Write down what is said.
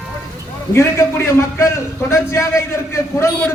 இங்க இருக்கக்கூடிய மக்கள் தொடர்ச்சியாக இதற்கு குரல்.